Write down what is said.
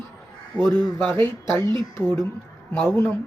ஒரு வகை தள்ளிப் போடும் மௌனம்.